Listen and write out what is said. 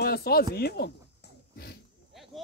Sozinho, pô.